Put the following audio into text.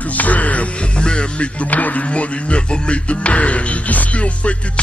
Kazam. Man made the money, money never made the man. You still fake it.